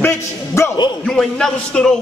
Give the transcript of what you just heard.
Bitch, go. You ain't never stood over.